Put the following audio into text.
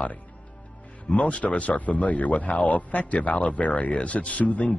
Most of us are familiar with how effective aloe vera is at soothing